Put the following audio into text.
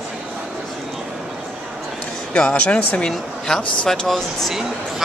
Ja, Erscheinungstermin Herbst 2010.